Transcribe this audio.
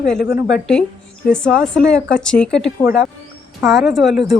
వెలుగును బట్టి విశ్వాసుల యొక్క చీకటి కూడా పారదోలుదు.